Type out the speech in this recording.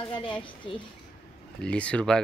বাগানে আসছি। লিচুর বাগান।